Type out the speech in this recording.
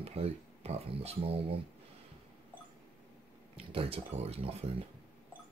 Apart from the small one. Data port is nothing.